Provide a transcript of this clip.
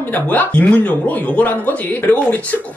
뭐야? 입문용으로 요거라는 거지. 그리고 우리 측국.